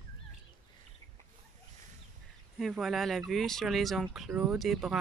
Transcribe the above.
Et voilà la vue sur les enclos des.